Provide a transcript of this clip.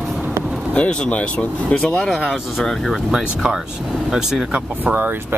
There's a nice one. There's a lot of houses around here with nice cars. I've seen a couple Ferraris back.